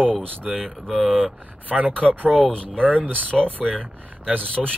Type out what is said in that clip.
The Final Cut Pros, learn the software that's associated.